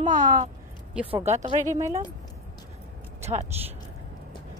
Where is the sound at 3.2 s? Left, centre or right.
Right.